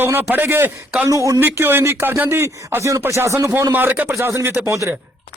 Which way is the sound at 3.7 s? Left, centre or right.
Right.